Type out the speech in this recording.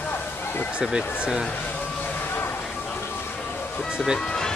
Looks a bit.